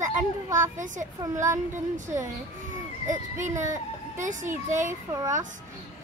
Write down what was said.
The end of our visit from London Zoo. It's been a busy day for us.